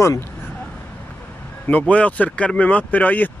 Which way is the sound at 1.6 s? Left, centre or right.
Centre.